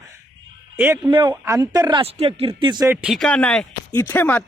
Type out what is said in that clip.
एकमेव आंतरराष्ट्रीय कीर्तीचे ठिकाण आहे. इथे मात्र.